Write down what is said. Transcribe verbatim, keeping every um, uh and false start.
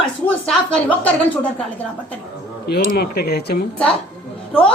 School staff కానీ ఒక్కరు కానీ చూడడానికి రాలేదు నా భర్తని. ఎవరు మా హెచ్ఎం? సార్ రోజు.